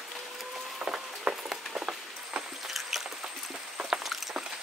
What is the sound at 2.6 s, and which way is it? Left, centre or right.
Rodents, centre.